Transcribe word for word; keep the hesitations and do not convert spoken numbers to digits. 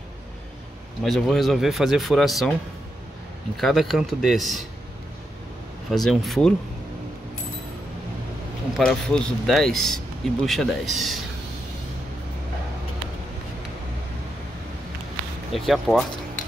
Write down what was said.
Mas eu vou resolver fazer furação em cada canto desse. Fazer um furo, um parafuso dez e bucha dez. E aqui a porta.